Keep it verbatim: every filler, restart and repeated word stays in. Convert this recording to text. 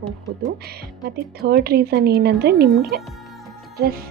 ಮತ್ತು third reason ಏನಂದರೆ, ನಿಮಗೆ ಸ್ಟ್ರೆಸ್.